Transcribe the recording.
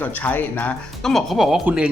ก็ใช้นะ ต้องบอกเขาบอกว่าคุณเอง